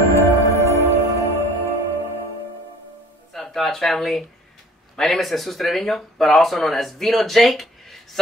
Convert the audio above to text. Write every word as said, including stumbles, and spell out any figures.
What's up, Dodge family? My name is Jesus Trevino, but also known as Vino Jake.